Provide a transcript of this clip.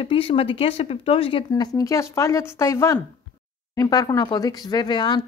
Επίσης σημαντικές επιπτώσεις για την εθνική ασφάλεια της Ταϊβάν. Δεν υπάρχουν αποδείξεις βέβαια αν